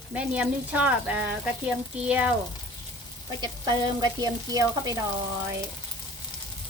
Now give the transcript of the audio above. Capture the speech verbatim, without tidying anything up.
แม่เนียมนี่ชอบเออกระเทียมเจียว ก็จะเติมกระเทียมเจียวเข้าไปหน่อย